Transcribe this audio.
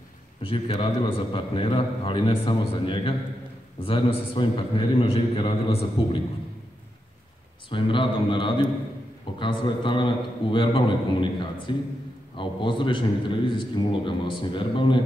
Živka je radila za partnera, ali ne samo za njega. Zajedno sa svojim partnerima Živka je radila za publiku. Svojim radom na radiju pokazala je talenat u verbalnoj komunikaciji, a u pozorišnim i televizijskim ulogama osim verbalne,